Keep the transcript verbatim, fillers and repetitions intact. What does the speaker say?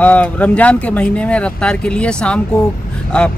रमज़ान के महीने में रफ्तार के लिए शाम को।